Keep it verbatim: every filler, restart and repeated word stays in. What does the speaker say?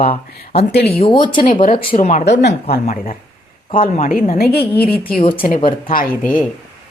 ಅಂತೇಳಿ ಯೋಚನೆ ಬರೋಕ್ಕೆ ಶುರು ಮಾಡಿದವ್ರು ನಂಗೆ ಕಾಲ್ ಮಾಡಿದ್ದಾರೆ. ಕಾಲ್ ಮಾಡಿ ನನಗೆ ಈ ರೀತಿ ಯೋಚನೆ ಬರ್ತಾ ಇದೆ.